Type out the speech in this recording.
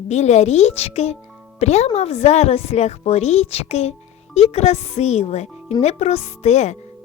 Біля річки, прямо в зарослях порічки, і красиве, і непросте.